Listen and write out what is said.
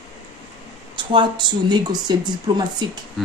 Try to negotiate diplomatic.